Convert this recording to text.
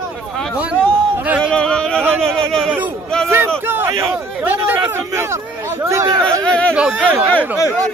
No. Same car. Hey, yo, get this guy some milk. No, hold on.